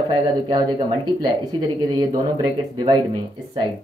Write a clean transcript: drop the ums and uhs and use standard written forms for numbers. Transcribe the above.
आएगा तो क्या हो जाएगा, मल्टीप्लाई। इसी तरीके से ये दोनों ब्रैकेट्स डिवाइड में इस साइड।